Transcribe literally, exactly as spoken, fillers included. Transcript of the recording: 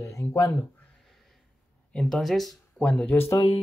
De vez en cuando. Entonces, cuando yo estoy